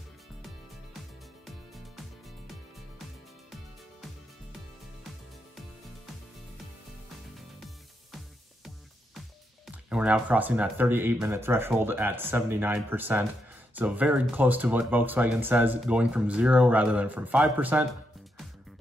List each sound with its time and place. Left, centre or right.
7.3 s music: centre
9.7 s speech: centre